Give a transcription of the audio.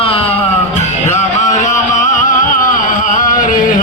Rama Rama Hare.